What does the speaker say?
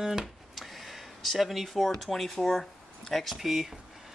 7424 XP.